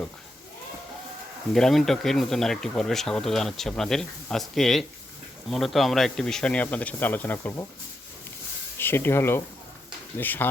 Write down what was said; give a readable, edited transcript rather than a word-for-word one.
গ্রামীণ টকের নতুন আরেকটি পর্বে স্বাগত জানাচ্ছি আপনাদের। আজকে মূলত আমরা একটি বিষয় নিয়ে আপনাদের সাথে আলোচনা করব, সেটি হলো যে সার।